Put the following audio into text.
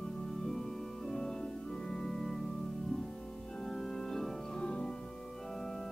(no speech)